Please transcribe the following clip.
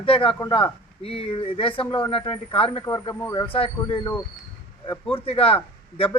అంతేకాకుండా ఈ దేశంలో ఉన్నటువంటి కార్మిక వర్గము, వ్యవసాయ కూలీలు పూర్తిగా దెబ్బ.